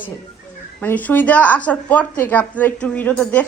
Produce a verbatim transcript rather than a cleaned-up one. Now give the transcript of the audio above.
মানে সুবিধা আসার পর থেকে আপনারা একটু ভিডিওটা দেখ।